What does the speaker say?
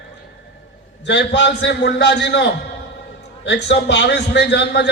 જયપાલસિંહ મુંડાજીનો 122મી જન્મ.